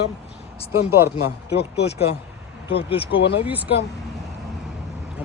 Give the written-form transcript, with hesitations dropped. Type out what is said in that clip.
Стандартна трьохточкова навіска.